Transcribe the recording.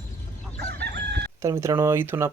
तर मित्रांनो, इथून.